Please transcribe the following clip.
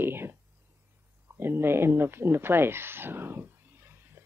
In the place.